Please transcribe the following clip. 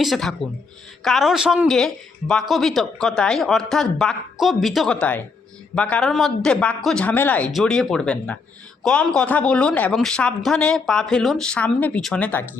মিশে থাকুন। কারোর সঙ্গে বাকবিতকতায় অর্থাৎ বাক্য বিতকতায় বা কারোর মধ্যে বাক্য ঝামেলায় জড়িয়ে পড়বেন না। কম কথা বলুন এবং সাবধানে পা ফেলুন, সামনে পিছনে তাকিয়ে।